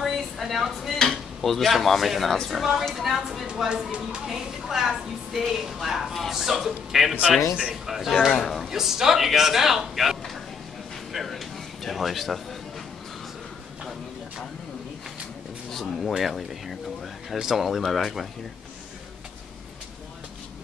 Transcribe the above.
Maury's announcement. What was Mr. Momry's announcement? Mr. Momry's announcement was if you came to class, you stay in class. Came to class, stay in class. Yeah. You're stuck with us now. Do you have all your stuff? Well, yeah, leave it here and come back. I just don't want to leave my backpack here.